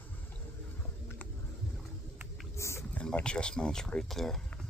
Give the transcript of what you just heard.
And my chest mount's right there.